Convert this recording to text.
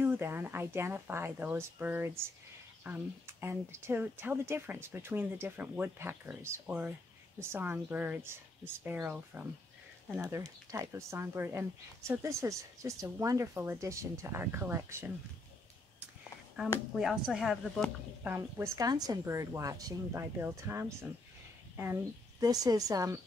Then identify those birds and to tell the difference between the different woodpeckers or the songbirds, the sparrow from another type of songbird. And so this is just a wonderful addition to our collection. We also have the book Wisconsin Birdwatching by Bill Thompson. And this is